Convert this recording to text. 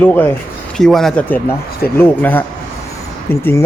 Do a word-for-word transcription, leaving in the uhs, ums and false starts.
ลูกเลยพี่ว่าน่าจะเจ็ดนะเจ็ดลูกนะฮะ จริงๆ